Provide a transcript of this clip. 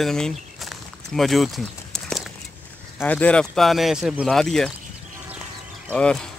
ज़मीन मौजूद थी। अहद रफ्ता ने इसे भुला दिया और।